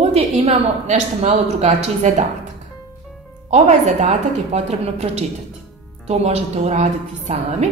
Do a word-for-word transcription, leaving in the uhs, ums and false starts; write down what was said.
Ovdje imamo nešto malo drugačiji zadatak. Ovaj zadatak je potrebno pročitati. To možete uraditi sami.